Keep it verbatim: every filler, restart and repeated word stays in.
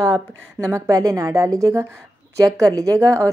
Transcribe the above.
आप नमक पहले ना डाल लीजिएगा, चेक कर लीजिएगा। और।